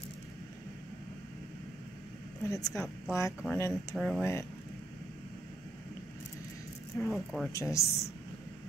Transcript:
But it's got black running through it. They're all gorgeous.